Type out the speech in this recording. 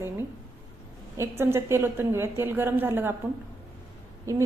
मी 1 चमचा तेल ओतून घेऊया. तेल गरम झालं का आपण ही.